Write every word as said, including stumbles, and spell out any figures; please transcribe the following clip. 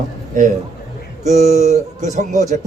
예. 그, 그 선거 재판.